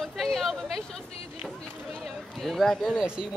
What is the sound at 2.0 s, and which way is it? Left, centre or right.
Run, centre.